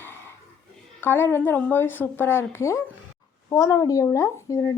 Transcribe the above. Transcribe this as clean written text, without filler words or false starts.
Colour வந்து ரொம்பவே சூப்பராக இருக்குது. போன வீடியோவில் இதனுடைய